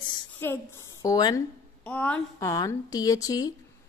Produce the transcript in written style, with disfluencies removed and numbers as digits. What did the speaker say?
Sits. O N. On. On. T H E.